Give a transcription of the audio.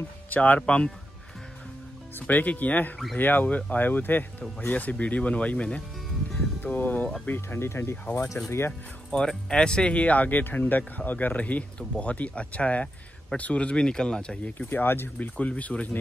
4 pump spray के किए हैं, भैया आए हुए थे तो भैया से वीडियो बनवाई मैंने। तो अभी ठंडी ठंडी हवा चल रही है और ऐसे ही आगे ठंडक अगर रही तो बहुत ही अच्छा है, बट सूरज भी निकलना चाहिए क्योंकि आज बिल्कुल भी सूरज नहीं।